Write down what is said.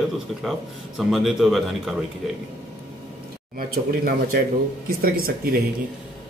तो उसके खिलाफ संबंधित वैधानिक कार्रवाई की जाएगी। हमारा चौकड़ी नामाचार लोग किस तरह की सख्ती रहेगी?